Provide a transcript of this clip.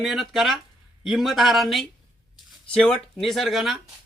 मेहनत करा, हिंमत हारा नाही. शेवट निसर्गाना.